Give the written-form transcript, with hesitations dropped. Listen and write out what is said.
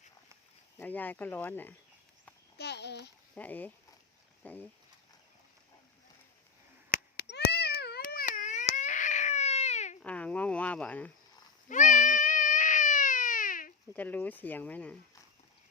แล้วยายก็ร้อนน่ะ จ๊ะเอ๋ จ๊ะเอ๋ จ๊ะเอ๋ งองัวบ่นะ มันจะรู้เสียงไหมนะ